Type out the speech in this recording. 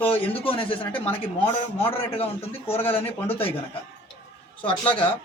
So ఎందుకు అనేసి అంటే మనకి మోడరేట్గా ఉంటుంది, కూరగాయలన్నీ పండుతాయి కనుక. సో అట్లాగా.